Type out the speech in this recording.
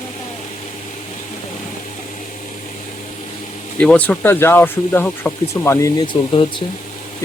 এবছরটা যা অসুবিধা হোক সবকিছু মানিয়ে নিয়ে চলতে হচ্ছে।